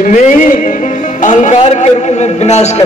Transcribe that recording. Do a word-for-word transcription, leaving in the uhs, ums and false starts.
मैं ही अहंकार के रूप में विनाश कर।